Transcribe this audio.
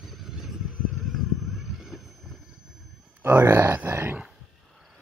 Look at that thing.